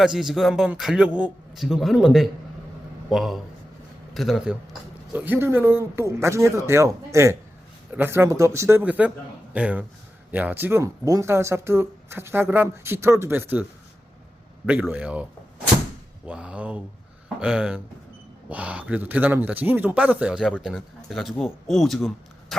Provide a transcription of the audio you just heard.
까지 지금 한번 가려고 지금 하는 건데, 와, 대단하세요. 힘들면은 또 나중에 해도 돼요. 예. Last를 한번 더 시도해 보겠어요? 예. 야, 지금 몬스타 샤프트 44g Heated Best Regular예요. Wow. 예. 와, 그래도 대단합니다. 지금 힘이 좀 빠졌어요. 제가 볼 때는. 그래가지고, 오, 지금.